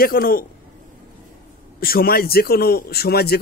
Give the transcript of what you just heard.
যে কোনো সময় যে কোনো সময় যে।